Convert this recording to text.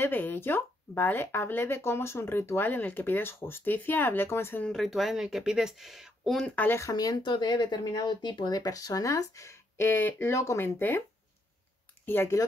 De ello, ¿vale? Hablé de cómo es un ritual en el que pides justicia, hablé cómo es un ritual en el que pides un alejamiento de determinado tipo de personas, lo comenté y aquí lo